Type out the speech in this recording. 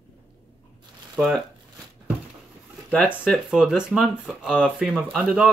But that's it for this month, theme of Underdog.